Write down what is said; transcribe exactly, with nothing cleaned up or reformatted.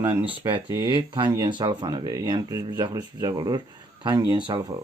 Nisbəti tangens alfanı verir. Yəni düzbucaqlı üçbucaq olur. Tangens alfa.